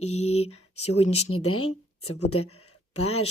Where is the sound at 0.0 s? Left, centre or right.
Left.